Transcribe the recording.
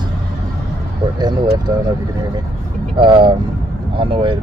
We're in the lift. I don't know if you can hear me. On the way to